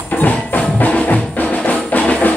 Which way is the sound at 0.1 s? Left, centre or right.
Left.